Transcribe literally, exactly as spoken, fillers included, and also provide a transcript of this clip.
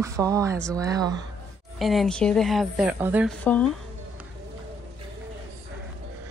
Fall as well. And then here they have their other fall.